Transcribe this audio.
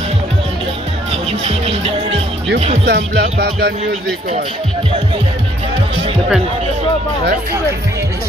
Do you put some black background music on? Depends. Eh?